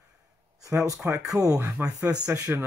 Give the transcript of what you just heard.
So that was quite cool. My first session.